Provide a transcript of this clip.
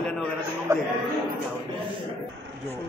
वगैरह तुम लोग देख। जो।